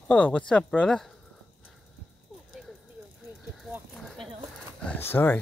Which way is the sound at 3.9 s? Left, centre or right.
Centre.